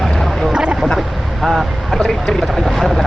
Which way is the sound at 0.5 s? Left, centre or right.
Right.